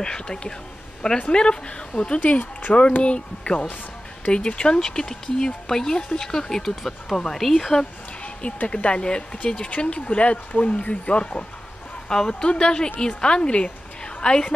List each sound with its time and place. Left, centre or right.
0.0 s speech: centre
2.2 s speech: left; by 6.8 s centre
6.8 s speech: centre
8.2 s a sound: left
8.6 s speech: left
12.1 s a woman's voice: centre